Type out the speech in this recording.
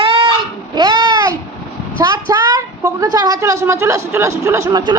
এই এই ছাড় ছাড়, কোকোকে ছাড়। হ্যাঁ চলে আসো মা, চলে আসো, চলে আসো, চলে আসো মা, চলে।